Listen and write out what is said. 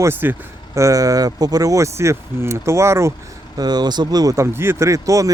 По перевозці товару, особливо там 2-3 тони.